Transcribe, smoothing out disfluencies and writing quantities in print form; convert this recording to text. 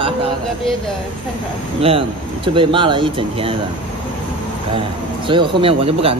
隔壁的串串。嗯，就被骂了一整天的，哎，所以我后面我就不敢。